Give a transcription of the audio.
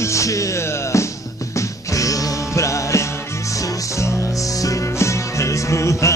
Quebraremos seus ossos.